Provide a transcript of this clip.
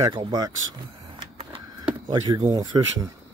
Tackle box like you're going fishing.